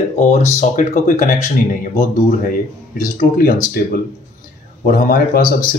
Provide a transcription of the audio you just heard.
और सॉकेट का कोई कनेक्शन ही नहीं है, बहुत दूर है ये, it is totally unstable. और हमारे पास अब सिर्फ